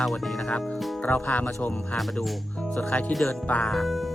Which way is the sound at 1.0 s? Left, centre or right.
Left.